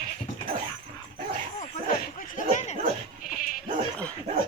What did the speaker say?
О, коза, ти хочеш до мене?